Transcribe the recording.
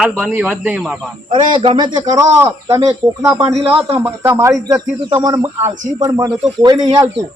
હાલ બની વાત નહીં મારા પાસે. અરે ગમે તે કરો, તમે કોકના પાણથી લાવો, તમારી ઇજ્જતથી તો તમને આલસી, પણ મને તો કોઈ નહીં હાલતું.